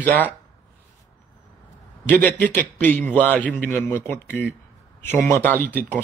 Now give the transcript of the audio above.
Sa, gen kèk peyi m vwayaje, m vin rann mwen kont ke se yon mantalite.